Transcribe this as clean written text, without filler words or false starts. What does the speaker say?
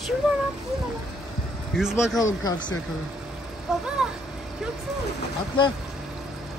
Şuradan atlayayım ama. Yüz bakalım karşıya kadar. Baba çok soğuk. Atla.